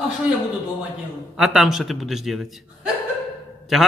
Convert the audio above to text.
А що я буду дома делать? А там що ти будеш делать?